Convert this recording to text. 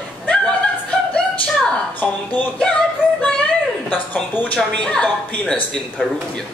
No, that's kombucha. Kombucha. Yeah, I brewed my own. Does kombucha mean dog penis in Peruvian?